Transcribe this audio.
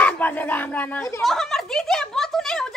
बजेगा हमरा ना। ओ हमर दीदी है, बोतू नहीं हो।